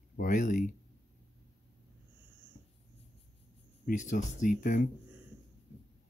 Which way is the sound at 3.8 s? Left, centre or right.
Left.